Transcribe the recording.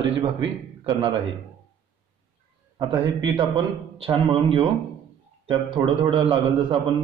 ज्वारीची भाकरी करणार आहे. आता हे पीठ आपण छान मळून घेऊ. त्यात थोडं थोडं लागेल जसं आपण.